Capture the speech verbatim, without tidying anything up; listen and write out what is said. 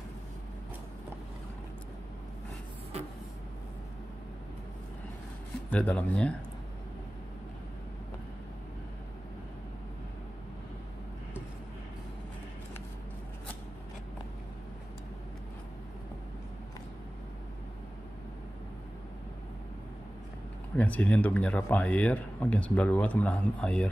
Lihat dalamnya. Bagian sini untuk menyerap air, bagian sebelah luar untuk menahan air.